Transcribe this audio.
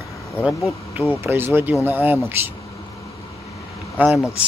Работу производил на IMAX. IMAX.